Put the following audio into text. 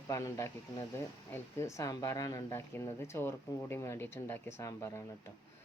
ആണ് ഉണ്ടാക്കിക്കുന്നത്. അതിലേക്ക് സാമ്പാറാണ് ഉണ്ടാക്കുന്നത്. ചോർക്കും കൂടി വേണ്ടിയിട്ട് ഉണ്ടാക്കിയ സാമ്പാറാണ് കേട്ടോ.